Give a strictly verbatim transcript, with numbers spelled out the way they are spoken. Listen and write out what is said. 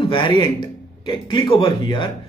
Variant. Okay, click over here.